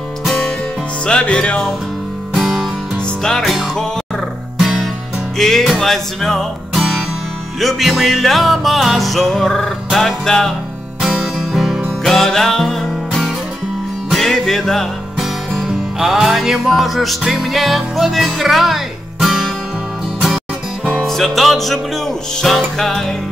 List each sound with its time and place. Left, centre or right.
0.2 s music: centre
1.0 s music: centre
11.0 s music: centre
20.8 s music: centre